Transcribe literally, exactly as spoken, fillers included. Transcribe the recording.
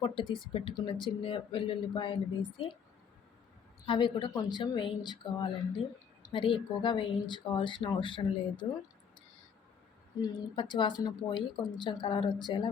పొట్టు తీసి పెట్టుకున్న చిన్న వెల్లుల్లిపాయలు వేసి అవి కూడా కొంచెం వేయించుకోవాలండి. మరి ఎక్కువగా వేయించుకోవాల్సిన అవసరం లేదు. పచ్చివాసన పోయి కొంచెం కలర్ వచ్చేలా.